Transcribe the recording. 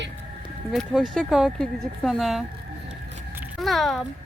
Evet, hoşça kal kedicik sana. Anam.